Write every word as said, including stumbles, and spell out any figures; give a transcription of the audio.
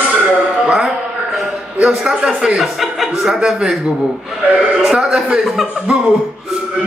What? Yo, stop that face. Stop that face, boo boo. Stop that face, boo boo.